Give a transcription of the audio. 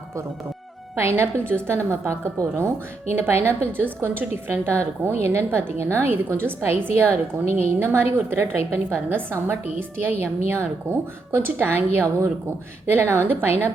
போகிறோம். Pineapple juice தான் நம்ம பார்க்க போகிறோம். இந்த பைனாப்பிள் ஜூஸ் கொஞ்சம் டிஃப்ரெண்ட்டாக இருக்கும். என்னென்னு பார்த்தீங்கன்னா இது கொஞ்சம் ஸ்பைஸியாக இருக்கும். நீங்கள் இந்த மாதிரி ஒரு தடவை ட்ரை பண்ணி பாருங்கள். செம்ம டேஸ்டியாக யம்மியாக இருக்கும். கொஞ்சம் டேங்கியாகவும் இருக்கும். இதில் நான் வந்து பைனாப்பிள்